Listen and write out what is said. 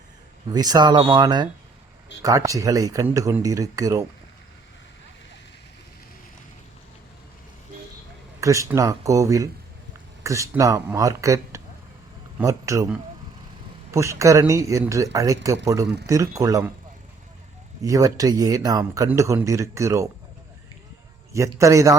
விசாலமான காட்சிகளை கண்டு கொண்டிருக்கிறோம். கிருஷ்ணா கோவில், கிருஷ்ணா மார்க்கெட் மற்றும் புஷ்கரணி என்று அழைக்கப்படும் திருக்குளம் இவற்றையே நாம் கண்டு கொண்டிருக்கிறோம். எத்தனைதான்.